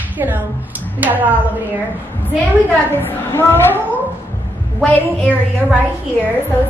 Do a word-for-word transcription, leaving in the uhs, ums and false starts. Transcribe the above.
You know, we got it all over there. Then we got this whole waiting area right here. So it's